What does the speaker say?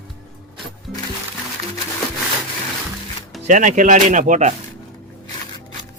શેના ખેલાડીના ફોટા?